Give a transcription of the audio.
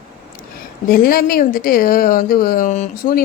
இது எல்லாமே வந்துட்டு வந்து சூனியம்.